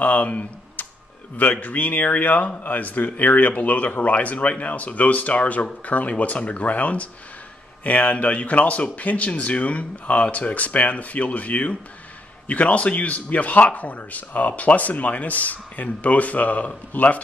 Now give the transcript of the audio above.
The green area is the area below the horizon right now. So those stars are currently what's underground. And you can also pinch and zoom to expand the field of view. You can also use, we have hot corners, plus and minus in both left